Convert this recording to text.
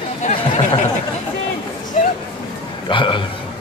Ja, also.